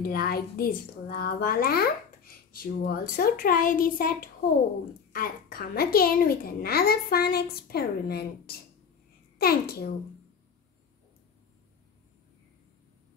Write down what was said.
Like this lava lamp? You also try this at home. I'll come again with another fun experiment. Thank you.